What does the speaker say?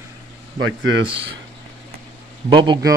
Like this bubble gum.